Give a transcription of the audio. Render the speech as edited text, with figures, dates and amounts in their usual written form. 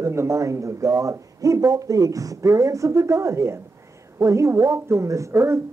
Than the mind of God. He brought the experience of the Godhead. When he walked on this earth,